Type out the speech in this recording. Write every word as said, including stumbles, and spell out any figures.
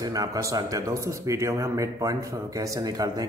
में आपका स्वागत है। दोस्तों, इस वीडियो में हम मिड पॉइंट कैसे निकालते हैं।